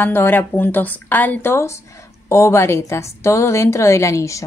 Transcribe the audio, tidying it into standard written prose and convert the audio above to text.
Ahora puntos altos o varetas, todo dentro del anillo.